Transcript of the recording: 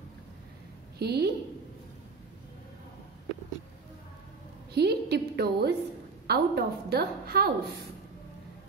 He tiptoes out of the house.